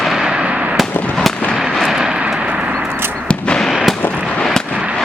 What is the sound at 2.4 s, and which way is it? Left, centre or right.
Vehicle, right.